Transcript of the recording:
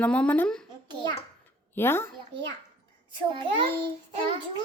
మనం? Yeah. Yeah. Yeah. Sugar and juice.